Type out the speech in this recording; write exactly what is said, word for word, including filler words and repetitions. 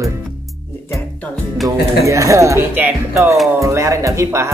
Cetol sih. Duh. Iya. Cetol, lek arek Davi paham.